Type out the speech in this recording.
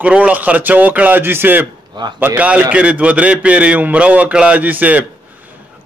کروړه خرچه وکړه حاجي صاحب، په کال کې دوه درې پیرې عمره وکړه حاجي صاحب.